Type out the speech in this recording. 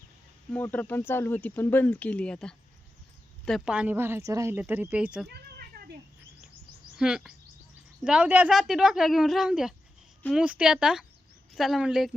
Motor पण चालू होती पण बंद केली आता. तर पाणी भरायचं राहिलं तरी प्यायचं. जाऊ द्या, जाते डोक्या घेऊन, राहून द्या. मुसते आता. चला म्हणलं एक.